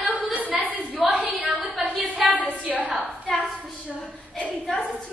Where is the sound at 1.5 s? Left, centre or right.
Centre.